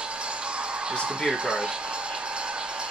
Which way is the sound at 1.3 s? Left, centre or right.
Right.